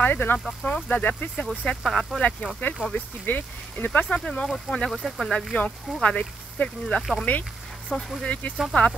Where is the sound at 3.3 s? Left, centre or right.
Left.